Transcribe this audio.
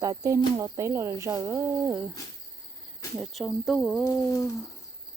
Tav caij neeg los teb los zaws, yuav tsaus ntuj.